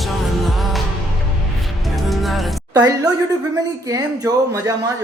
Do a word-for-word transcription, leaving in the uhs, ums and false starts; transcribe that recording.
તો hello YouTube family, કેમ છો? મજામાં જ?